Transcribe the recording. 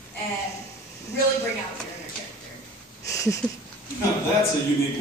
And really bring out your inner character. Now that's a unique